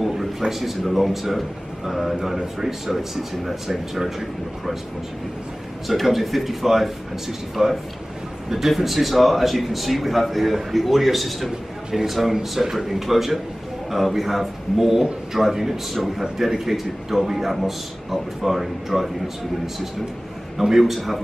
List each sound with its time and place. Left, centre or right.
0.0 s a man's voice: centre
5.9 s a man's voice: centre
12.4 s speech: centre
12.7 s a man's voice: centre